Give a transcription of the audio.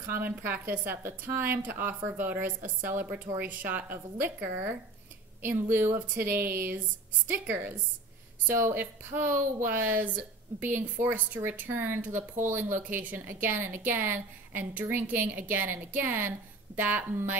Common practice at the time to offer voters a celebratory shot of liquor in lieu of today's stickers. So if Poe was being forced to return to the polling location again and again and drinking again and again, that might